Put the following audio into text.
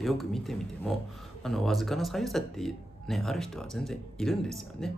よく見てみても、わずかな左右差ってね、ある人は全然いるんですよね。